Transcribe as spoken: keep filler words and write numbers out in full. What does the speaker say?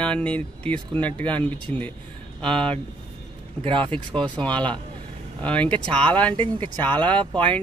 తీసుకున్నట్టుగా అనిపించింది గ్రాఫిక్స్ కోసం అలా. ఇంకా చాలా అంటే ఇంకా చాలా పాయింట్.